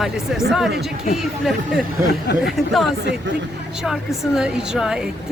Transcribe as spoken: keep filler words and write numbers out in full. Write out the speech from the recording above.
Maalesef sadece keyifle dans ettik, şarkısını icra ettik.